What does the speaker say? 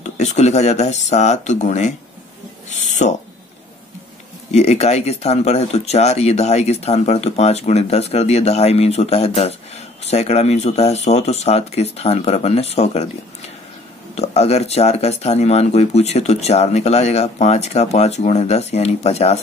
तो इसको लिखा जाता है 7 गुणे 100। ये इकाई के स्थान पर है तो 4, ये दहाई के स्थान पर है तो 5 गुणे 10 कर दिया। दहाई मीन्स होता है 10, सैकड़ा मीन्स होता है 100, तो 7 के स्थान पर अपन ने 100 कर दिया। तो अगर 4 का स्थानीय मान कोई पूछे तो 4 निकल आ जाएगा, 5 का 5 गुणे 10 यानी 50।